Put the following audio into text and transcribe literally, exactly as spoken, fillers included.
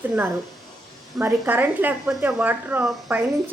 మరి కరెంట్ లేకపోతే వాటర్ పైనుంచి.